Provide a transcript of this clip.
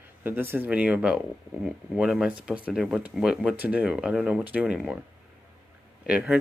So this is a video about what am I supposed to do, what to do. I don't know what to do anymore. It hurts.